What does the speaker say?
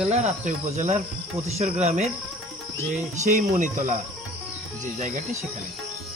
রাত্রে উপজেলার পতিসর গ্রামের যে সেই মণিতলা যে জায়গাটি সেখানে।